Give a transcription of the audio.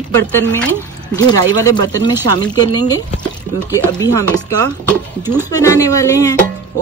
बर्तन में, गहराई वाले बर्तन में शामिल कर लेंगे, क्योंकि अभी हम इसका जूस बनाने वाले हैं।